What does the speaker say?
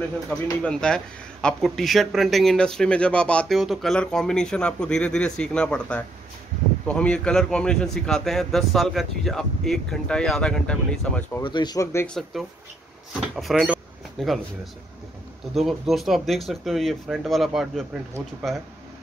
कभी नहीं बनता है। आपको T shirt printing industry में जब आप आते हो तो कलर कॉम्बिनेशन आपको धीरे धीरे सीखना पड़ता है। तो हम ये कलर कॉम्बिनेशन सिखाते हैं। 10 साल का चीज़ आप 1 घंटा या आधा घंटा में नहीं समझ पाओगे। तो इस वक्त देख सकते हो, अब फ्रंट निकालो धीरे से। तो दोस्तों आप देख सकते हो ये फ्रंट वाला पार्ट जो है प्रिंट हो चुका है।